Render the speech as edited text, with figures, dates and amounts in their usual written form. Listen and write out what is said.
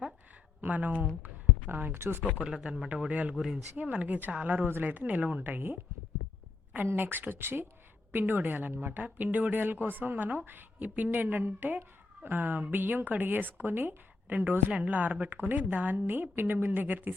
మనం చూసుకోకర్లేదు అనమాట. వడియాల గురించి మనకి చాలా రోజులైతే నిలవ ఉంటాయి. అండ్ నెక్స్ట్ వచ్చి పిండి వడియాలన్నమాట. పిండి వడియాల కోసం మనం ఈ పిండి ఏంటంటే బియ్యం కడిగేసుకొని 2 రోజులు ఎండలో ఆరబెట్టుకొని దాన్ని పిండి మిల్ దగ్గర.